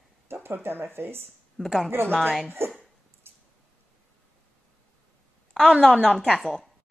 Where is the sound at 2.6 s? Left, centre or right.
Right.